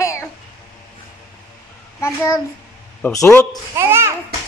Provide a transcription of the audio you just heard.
مبسوط؟